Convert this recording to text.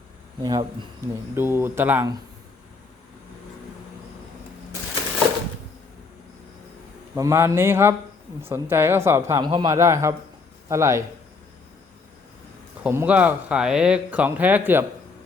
นี่ครับ นี่ดูตาราง ประมาณนี้ครับ สนใจก็สอบถามเข้ามาได้ครับ อะไร ผมก็ขายของแท้เกือบ